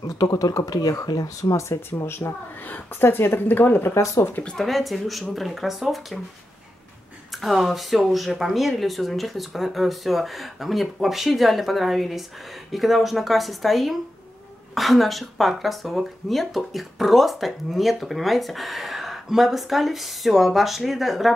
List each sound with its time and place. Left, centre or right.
0.0 s speech: left
2.0 s speech: left
3.9 s speech: left
4.6 s speech: centre
7.4 s speech: centre